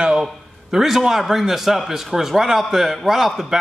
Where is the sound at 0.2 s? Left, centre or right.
Centre.